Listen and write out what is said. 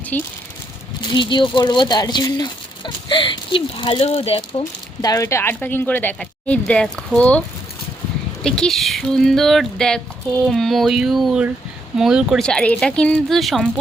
Video করব তার জন্য। কি ভালো দেখো, দাঁড়ো এটা আর্ট প্যাকিং করে দেখাচ্ছি। এই দেখো এটা কি সুন্দর, দেখো ময়ূর ময়ূর করেছে। আর এটা কিন্তু সম্পূর্ণ।